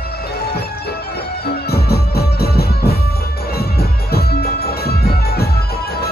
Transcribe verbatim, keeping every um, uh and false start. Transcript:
(no speech)